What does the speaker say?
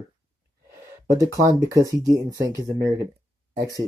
But declined because he didn't think his American exit.